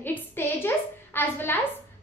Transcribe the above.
Its stages as well as